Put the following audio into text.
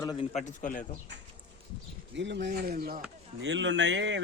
దీన్ని పట్టించుకోలేదు. నీళ్లు ఉన్నాయి.